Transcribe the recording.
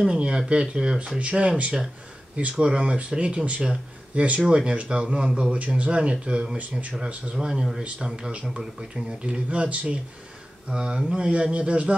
Опять встречаемся, и скоро мы встретимся. Я сегодня ждал, но он был очень занят, мы с ним вчера созванивались, там должны были быть у него делегации. Но я не дождался.